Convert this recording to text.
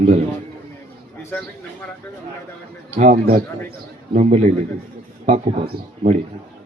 બરાબર. હા, અમદાવાદ નંબર લઈ લેજો. પાકું પાકું, મળીએ.